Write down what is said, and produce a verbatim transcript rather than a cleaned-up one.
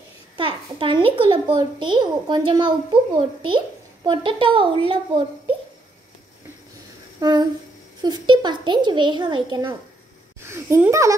த தண்ணிக்குள்ளே போட்டு கொஞ்சமாக உப்பு போட்டு பொட்டேட்டோவை உள்ளே போட்டு ஃபிஃப்டி பர்சன்டேஜ் வேக வைக்கணும். இந்த அளவுக்கு.